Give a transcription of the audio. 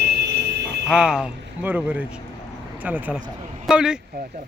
हा, बरोबर आहे की. चला चला माऊली.